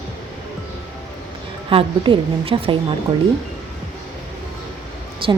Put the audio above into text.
ಹಾಕ್ಬಿಟ್ಟು 2 ನಿಮಿಷ ಫ್ರೈ ಮಾಡ್ಕೊಳ್ಳಿ.